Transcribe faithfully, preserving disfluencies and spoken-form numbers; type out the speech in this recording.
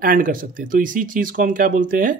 And कर सकते हैं। तो इसी चीज़ को हम क्या बोलते हैं?